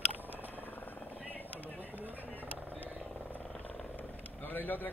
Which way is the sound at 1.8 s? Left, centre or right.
Right.